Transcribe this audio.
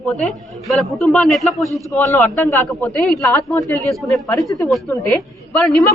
పోతే వాళ్ళ కుటుంబాన్ని ఎట్లా పోషించుకోవాలో అర్థం కాకపోతే ఇట్లా ఆత్మహత్యలు చేసుకునే పరిస్థితి వస్తుంటే వాళ్ళ నిమ్మ.